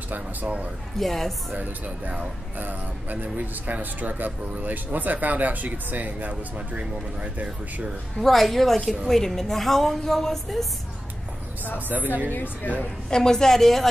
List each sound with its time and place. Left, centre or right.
0.1 s speech: right
0.9 s a woman's voice: centre
1.5 s speech: right
8.2 s a woman's voice: centre
12.3 s speech: left
13.1 s a woman's voice: centre